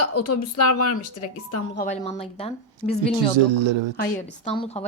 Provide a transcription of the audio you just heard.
Otobüsler varmış direkt İstanbul Havalimanı'na giden. Biz bilmiyorduk. 250'ler, evet. Hayır, İstanbul.